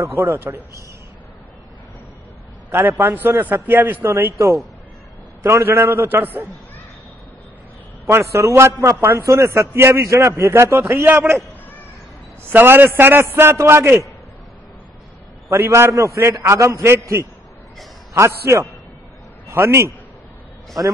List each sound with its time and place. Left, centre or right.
0.0 s a man's voice: right
2.7 s a man's voice: right
4.3 s a man's voice: right
8.1 s a man's voice: right
12.4 s a man's voice: right
15.5 s a man's voice: right